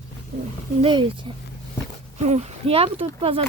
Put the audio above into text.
Дивіться. Я б тут поза.